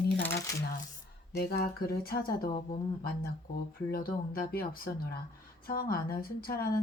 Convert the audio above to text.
나갔구나. 내가 그를 찾아도 못 만났고 불러도 응답이 없었노라. 성 안을 순찰하는.